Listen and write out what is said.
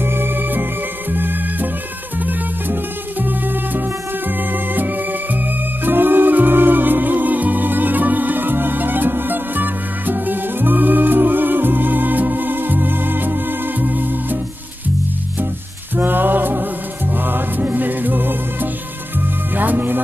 Kad padne noć, ja nema.